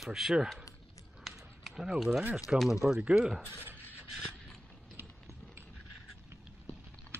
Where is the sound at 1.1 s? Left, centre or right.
Centre.